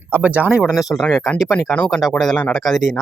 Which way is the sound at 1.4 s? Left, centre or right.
Centre.